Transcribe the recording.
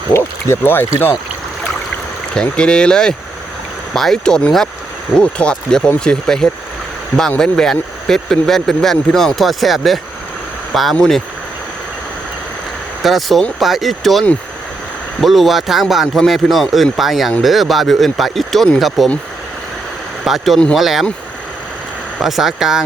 โอ้เรียบร้อยพี่น้อง แข็งเกเรเลย ไปจนครับโอ้ทอดเดี๋ยวผมสิไปเฮ็ด บังแว่นแหวนเป็ดเป็นแว่นเป็นแว่นพี่น้องทอดแซ่บเด้ ปลาหมูนี่ กระสงปลาอีจน บ่รู้ว่าทางบ้านพ่อแม่พี่น้องเอิ้นปลาหยังเด้อบาเบลเอิ้นปลาอีจนครับผม ปลาจนหัวแหลม ภาษากลาง